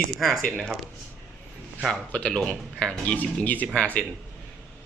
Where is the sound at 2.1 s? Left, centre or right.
Centre.